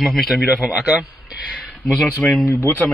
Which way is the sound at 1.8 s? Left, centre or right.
Centre.